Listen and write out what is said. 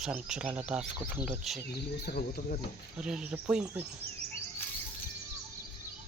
సంచులలో దాచుకుంటుండొచ్చు. నీళ్ళు పోస్తే అక్కడ పోతుంది కదా. అరే అరే, పోయింది పోయింది.